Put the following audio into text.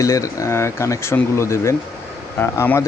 এর কানেকশনগুলো দেবেন। আমাদের।